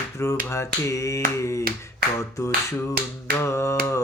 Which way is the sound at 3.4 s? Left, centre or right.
Left.